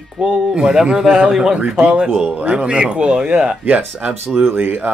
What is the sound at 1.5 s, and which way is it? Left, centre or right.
Speech, right.